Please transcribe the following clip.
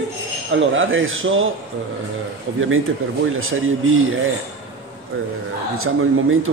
Allora adesso ovviamente per voi la Serie B è diciamo il momento.